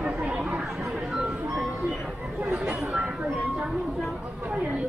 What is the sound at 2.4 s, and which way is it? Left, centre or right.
Chatter, right.